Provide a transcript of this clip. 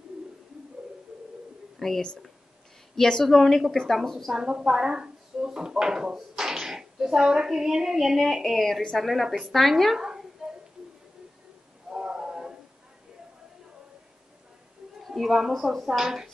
Ahí está. Y eso es lo único que estamos usando para sus ojos. Entonces ahora que viene rizarle la pestaña. Y vamos a usar